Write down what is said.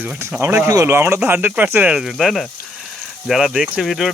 আমরা কি বলবো, আমরা তো 100% অ্যারেঞ্জমেন্ট, তাই না? যারা দেখছে ভিডিও।